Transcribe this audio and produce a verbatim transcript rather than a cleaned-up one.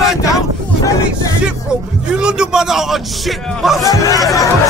Man down. You ain't shit, bro. You London man are on shit.